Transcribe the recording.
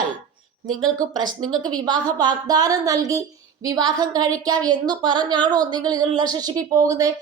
നിങ്ങൾക്ക് വിവാഹ വാഗ്ദാനം നൽകി വിവാഹം കഴിക്കാം എന്ന് പറഞ്ഞാണോ നിങ്ങൾ ഈ റിലേഷൻഷിപ്പിൽ പോകുന്നത്?